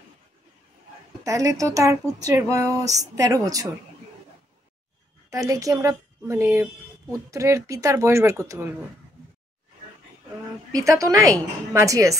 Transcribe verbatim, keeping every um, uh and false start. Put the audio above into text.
তাহলে তো তার পুত্রের বয়স তেরো বছর। তাহলে কি আমরা মানে পুত্রের পিতার বয়স বার করতে বলবো? পিতা তো নাই, মাঝি আছে।